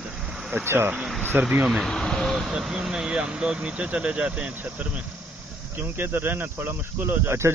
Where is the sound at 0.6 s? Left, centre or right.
Right.